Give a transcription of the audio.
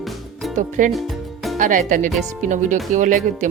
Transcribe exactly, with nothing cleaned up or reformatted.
તો ફ્રેન્ડ, આ રાયતાની રેસીપીનો વિડીયો કેવો લાગ્યો તે?